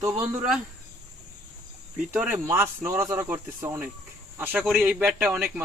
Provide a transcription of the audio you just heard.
তো বন্ধুরা, ভিতরে মাছ নড়াচড়া করতেছে অনেক। আশা করি এই ব্যাটটা অনেক।